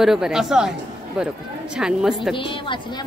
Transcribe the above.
बरोबर आहे. असं आहे. बरोबर, छान, मस्त. हे वाचल्या.